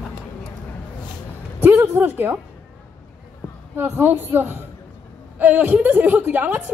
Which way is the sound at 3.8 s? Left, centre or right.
Right.